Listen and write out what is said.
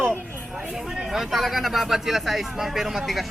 Ngayon talaga nababad sila sa ice, ma'am, pero matigas.